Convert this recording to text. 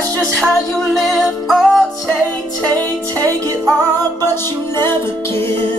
Just how you live. Oh, take, take, take it all, but you never give.